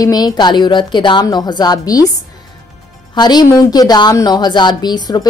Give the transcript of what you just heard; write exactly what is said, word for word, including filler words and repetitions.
में काली उड़द के दाम नौ हजार बीस, हरी मूंग के दाम नौ हजार बीस रुपए।